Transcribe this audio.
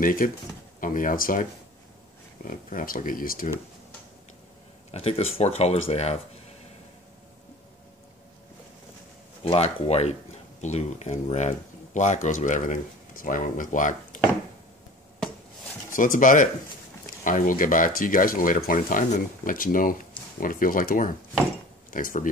Naked on the outside, but perhaps I'll get used to it. I think there's four colors they have. Black, white, blue, and red. Black goes with everything, that's why I went with black. So that's about it. I will get back to you guys at a later point in time and let you know what it feels like to wear them. Thanks for being.